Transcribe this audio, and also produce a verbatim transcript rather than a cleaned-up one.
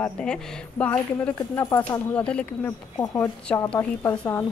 आते हैं बाहर के में तो कितना परेशान हो जाते हैं, लेकिन मैं बहुत ज़्यादा ही परेशान।